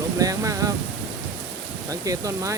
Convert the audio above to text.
ลมแรงมากครับ สังเกตต้นไม้